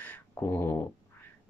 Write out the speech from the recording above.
こう、